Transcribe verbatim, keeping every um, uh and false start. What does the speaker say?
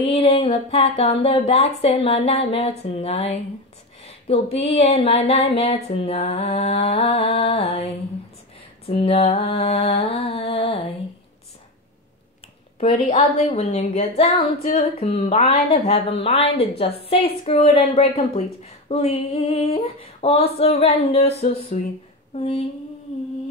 Leading the pack on their backs in my nightmare tonight. You'll be in my nightmare tonight, tonight. Pretty ugly when you get down to it, combined, have have a mind to just say screw it and break completely, or surrender so sweetly.